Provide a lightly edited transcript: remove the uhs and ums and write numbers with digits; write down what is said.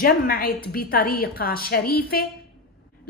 جمعت بطريقة شريفة.